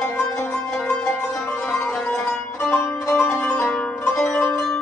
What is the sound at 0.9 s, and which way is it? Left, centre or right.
Music, centre.